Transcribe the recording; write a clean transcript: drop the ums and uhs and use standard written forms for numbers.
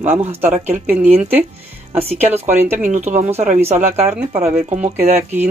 Vamos a estar aquí al pendiente. Así que a los 40 minutos vamos a revisar la carne para ver cómo queda aquí.